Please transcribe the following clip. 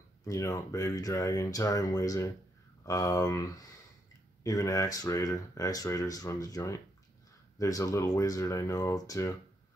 You know, Baby Dragon, Time Wizard, even Axe Raider. Axe Raider's from the joint. There's a little wizard I know of too.